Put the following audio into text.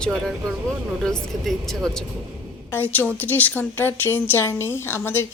Order করব, noodles খেতে ইচ্ছা করছে খুব। প্রায় 34 ঘন্টা ট্রেন জার্নি আমাদের।